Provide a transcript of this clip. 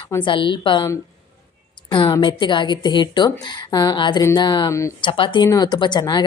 ಒಂದು ಸ್ವಲ್ಪ ಮೆತ್ತಗಾಗಿತ್ತು ಹಿಟ್ಟು. ಆದ್ದರಿಂದ ಚಪಾತಿನೂ ತುಂಬ ಚೆನ್ನಾಗಿ.